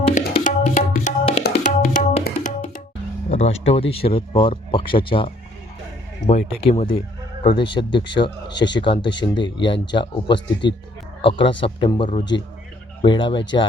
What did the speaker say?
राष्ट्रवादी शरद पवार पक्षाच्या बैठकीमध्ये प्रदेशाध्यक्ष शशिकांत शिंदे यांच्या उपस्थितीत 11 सप्टेंबर रोजी मेळाव्याचे.